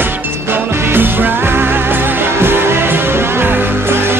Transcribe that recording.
It's gonna be a bright, bright.